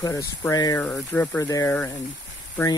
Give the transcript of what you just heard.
Put a sprayer or dripper there and bring